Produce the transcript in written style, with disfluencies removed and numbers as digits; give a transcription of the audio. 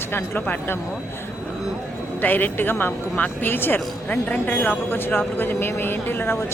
కంట్లో పడ్డాము. డైరెక్ట్గా మాకు పిలిచారు, రండి రండి రండి లోపలికి వచ్చి లోపలికి వచ్చి. మేము ఏంటి ఇలా.